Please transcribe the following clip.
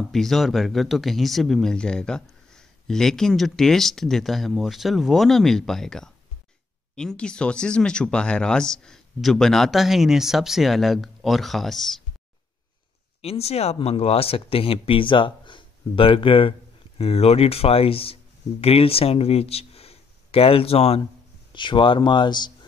Pizza और burger तो कहीं से भी मिल जाएगा, लेकिन जो टेस्ट देता है मोर्सल वो ना मिल पाएगा। इनकी सॉसेज में छुपा है राज, जो बनाता है इन्हें सबसे अलग और ख़ास। इनसे आप मंगवा सकते हैं pizza, burger, loaded fries, grill sandwich, calzone, shawarmas।